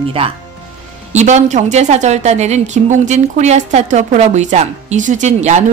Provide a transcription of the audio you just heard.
이번 경제사절단에는 김봉진 코리아 스타트업 포럼 의장, 이수진 야놀.